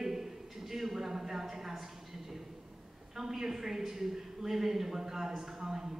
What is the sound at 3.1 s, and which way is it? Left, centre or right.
A woman's voice, centre.